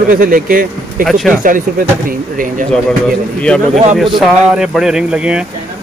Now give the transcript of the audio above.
रुपए से लेके 130-40 रुपए तक रेंज है। जबरदस्त। ये आप लोग देखेंगे सारे बड़े रिंग लगे हैं।